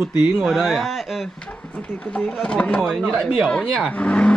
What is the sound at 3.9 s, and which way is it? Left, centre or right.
Speech, left.